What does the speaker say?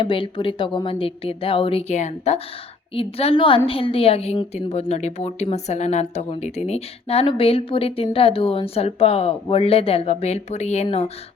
ಬೇಲ್ಪುರಿ ತೊಗೊಂಬಂದು ಇಟ್ಟಿದ್ದೆ ಅವರಿಗೆ ಅಂತ. ಇದರಲ್ಲೂ ಅನ್ಹೆಲ್ದಿಯಾಗಿ ಹೆಂಗೆ ತಿನ್ಬೋದು ನೋಡಿ. ಬೋಟಿ ಮಸಾಲ ನಾನು ತೊಗೊಂಡಿದ್ದೀನಿ. ನಾನು ಬೇಲ್ಪುರಿ ತಿಂದರೆ ಅದು ಒಂದು ಸ್ವಲ್ಪ ಒಳ್ಳೆಯದೇ ಅಲ್ವಾ, ಬೇಲ್ಪುರಿ ಏನು.